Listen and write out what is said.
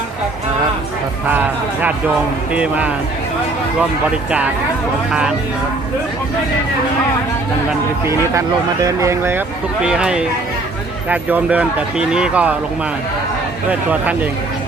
นะครับศรัทธาญาติโยมที่มา ร่วมบริจาคโรงทานนะครับ วันปีนี้ท่านลงมาเดินเองเลยครับ ทุกปีให้ ญาติโยมเดิน แต่ปีนี้ก็ลงมา ด้วยตัวท่านเอง